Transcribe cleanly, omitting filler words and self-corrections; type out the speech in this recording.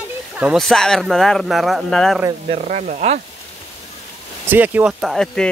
¿Cómo sabes nadar, nadar de rana? ¿Ah? Sí, aquí vos está,